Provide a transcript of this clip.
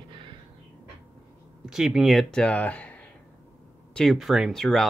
Keeping it tube frame throughout.